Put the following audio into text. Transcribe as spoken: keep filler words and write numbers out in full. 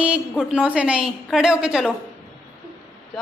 घुटनों से नहीं, खड़े होके चलो।